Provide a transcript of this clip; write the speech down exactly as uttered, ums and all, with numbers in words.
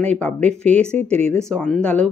இப்போ அப்படியே ஃபேஸே தெரியுது. ஸோ அந்த அளவுக்கு.